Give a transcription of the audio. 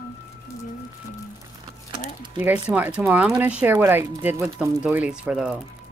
Really pretty. What? You guys, tomorrow I'm going to share what I did with them doilies for the.